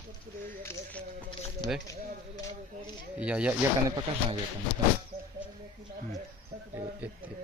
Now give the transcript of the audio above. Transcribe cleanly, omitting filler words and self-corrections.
देख, या कने पकड़, हाँ, या कने, हाँ।